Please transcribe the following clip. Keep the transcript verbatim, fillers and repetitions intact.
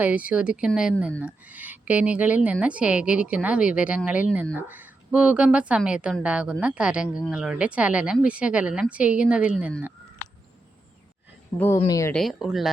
പരിശോധിക്കുന്നതിൽ നിന്ന്. ഖനികളിൽ നിന്ന് ശേഖരിക്കുന്ന വിവരങ്ങളിൽ നിന്ന്. ഭൂകമ്പസമയത്തുണ്ടാകുന്ന തരംഗങ്ങളുടെ ചലനം വിശകലനം ചെയ്യുന്നതിൽ നിന്ന്. ഭൂമിയുടെ ഉള്ളറ.